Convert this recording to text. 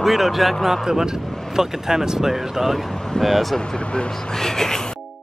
Weirdo jacking off to a bunch of fucking tennis players, dog. Yeah, I said to take a piss.